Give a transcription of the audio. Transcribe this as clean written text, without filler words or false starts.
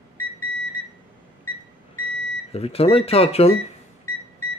Every time I touch them.